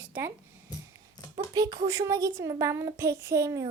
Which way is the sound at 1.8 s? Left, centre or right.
Centre.